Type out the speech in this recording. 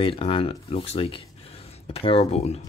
And it looks like a power button.